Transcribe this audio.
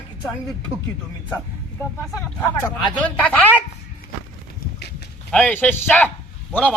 चांगली ठोकी तुम्ही, चाल. गप्प बसा ना, थोबाड. अजून तसाच. अय शिष्य. बोला.